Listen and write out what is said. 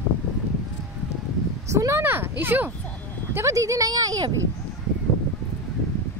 सुनो ना ईशु, देखो दीदी नहीं आई अभी।